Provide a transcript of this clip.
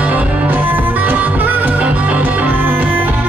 (no speech)